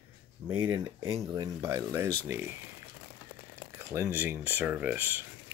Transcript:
Made in England by Lesney. Cleansing service.